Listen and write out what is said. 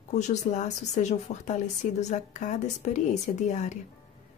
Cujos laços sejam fortalecidos a cada experiência diária.